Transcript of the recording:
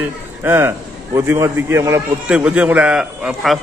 হ্যাঁ, প্রতিমার দিকে আমরা প্রত্যেক বছর আমরা ফার্স্ট।